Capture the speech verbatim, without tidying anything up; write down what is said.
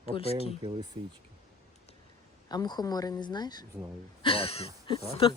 Польський. Опеньки, лисички. А мухомори не знаєш? Знаю. Класно. Класно.